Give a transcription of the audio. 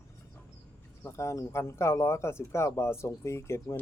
ราคา 1,999 บาท ส่งฟรีเก็บเงิน